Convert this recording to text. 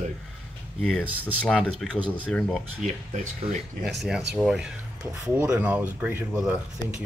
Yes, the slant is because of the steering box. Yeah, that's correct. Yeah. That's the answer I put forward, and I was greeted with a thank you.